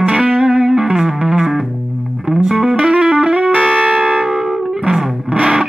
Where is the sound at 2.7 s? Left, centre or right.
Right.